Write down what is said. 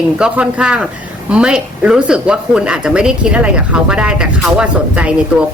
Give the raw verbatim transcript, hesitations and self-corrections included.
ก็ค่อนข้างไม่รู้สึกว่าคุณอาจจะไม่ได้คิดอะไรกับเขาก็ได้ แต่เขาอะสนใจในตัว